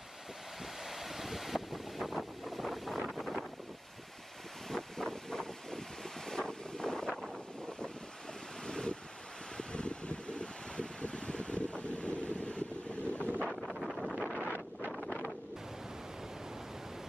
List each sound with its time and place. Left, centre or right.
0.8 s wind noise: centre
4.6 s wind noise: centre
8.6 s waves: left
9.6 s wind: left
13.4 s wind noise: centre